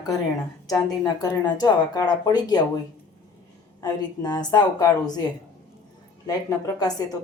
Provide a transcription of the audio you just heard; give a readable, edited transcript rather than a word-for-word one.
ઘરેણાં, ચાંદીના ઘરેણાં જો આવા કાળા પડી ગયા હોય, આવી રીતના સાવ કાળું છે, લાઇટના પ્રકાશે તો.